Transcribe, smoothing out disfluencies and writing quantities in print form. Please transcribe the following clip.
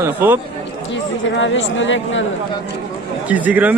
Xo'p. 225 02 01. 220.